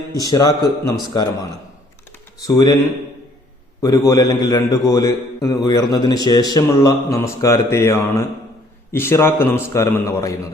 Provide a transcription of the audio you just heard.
ഇഷ്റാഖ് നമസ്കാരമാണ്. സൂര്യൻ ഒരു കോല് അല്ലെങ്കിൽ രണ്ട് കോല് ഉയർന്നതിന് ശേഷമുള്ള നമസ്കാരത്തെയാണ് ഇഷ്റാഖ് നമസ്കാരം എന്ന് പറയുന്നത്.